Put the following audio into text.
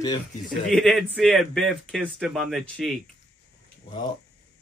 Biff, he said. If you didn't see it, Biff kissed him on the cheek. Well,